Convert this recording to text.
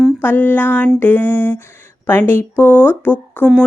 பல்லாண்டு. படைப்போர் புக்கு.